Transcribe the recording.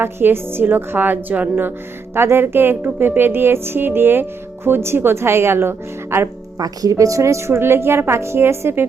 পাখি এসেছিল খাওয়ার জন্য, তাদেরকে একটু পেঁপে দিয়েছি, দিয়ে খুঁজছি কোথায় গেল। আর পাখির পেছনে ছুটলে কি আর পাখি এসে